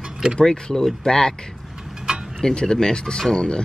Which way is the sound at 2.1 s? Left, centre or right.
Centre.